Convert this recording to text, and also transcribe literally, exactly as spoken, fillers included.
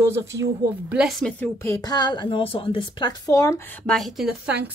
Those of you who have blessed me through PayPal and also on this platform by hitting the thanks.